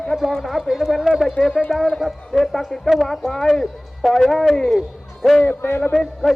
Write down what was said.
ครับรองหนาสีน้ำเงินเริ่มได้เกมได้แล้วนะครับเดชตักติดก็วางไปปล่อยให้เทพเนรมิต.